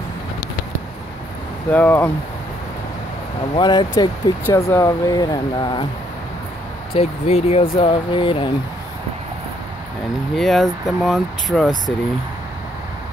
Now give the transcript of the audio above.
So I want to take pictures of it and take videos of it, and here's the monstrosity.